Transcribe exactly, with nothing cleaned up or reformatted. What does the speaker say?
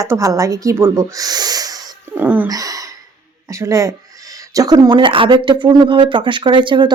এত ভাল লাগে, কি বলবো। আসলে যখন মনের আবেগটা পূর্ণভাবে প্রকাশ করার ইচ্ছা করে।